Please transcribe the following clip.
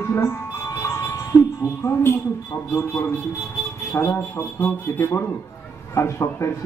ছিলাম। কি বোকার মতো শব্দ বলো দেখি, সারা সপ্তাহ খেটে পড়ো আর সপ্তাহের।